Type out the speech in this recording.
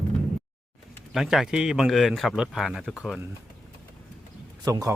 หลังจากที่บังเอิญขับรถผ่านนะทุกคน ส่งของ